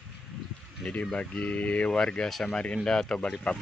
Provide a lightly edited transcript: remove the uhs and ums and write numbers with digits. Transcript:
Jadi bagi warga Samarinda atau Balikpapan